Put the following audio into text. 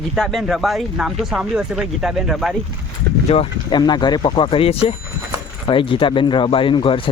ગીતાબેન રબારી નામ તો સાંભળ્યું હશે ભાઈ, ગીતાબેન રબારી. જો એમના ઘરે પકવા કરીએ છીએ. હવે ગીતાબેન રબારીનું ઘર છે.